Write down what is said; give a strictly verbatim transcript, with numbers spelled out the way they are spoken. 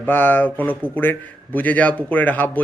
বা কোনো পুকুরের বুজে যাওয়া পুকুরের হাফ।